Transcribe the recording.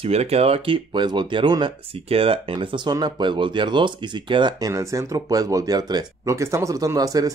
Si hubiera quedado aquí, puedes voltear una. Si queda en esta zona, puedes voltear dos. Y si queda en el centro, puedes voltear tres. Lo que estamos tratando de hacer es